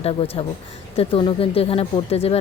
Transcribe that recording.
গোছাবো। তো তনু কিন্তু এখানে পড়তে যাবে।